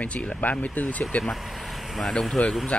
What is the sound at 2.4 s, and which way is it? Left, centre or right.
Speech, left.